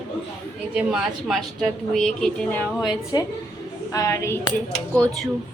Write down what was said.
এই যে মাছটা ধুয়ে কেটে নেওয়া হয়েছে। আর এই যে কচু।